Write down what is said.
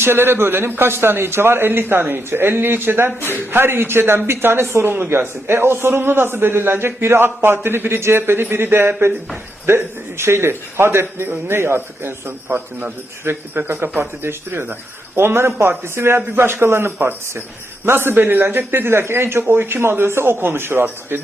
İlçelere bölelim. Kaç tane ilçe var? 50 tane ilçe. 50 ilçeden her ilçeden bir tane sorumlu gelsin. O sorumlu nasıl belirlenecek? Biri AK Partili, biri CHP'li, biri DHP'li, şeyli, HADEP'li, ne artık en son partinin adı? Sürekli PKK parti değiştiriyor da. Onların partisi veya bir başkalarının partisi. Nasıl belirlenecek? Dediler ki en çok oyu kim alıyorsa o konuşur artık dedi.